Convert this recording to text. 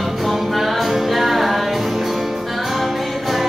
คงรับได้ ถ้าไม่ได้